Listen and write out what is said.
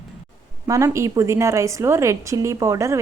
మనం ఈ పుదీనా రైస్లో red chilli powder.